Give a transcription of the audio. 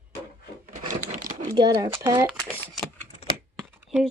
We got our packs. Here's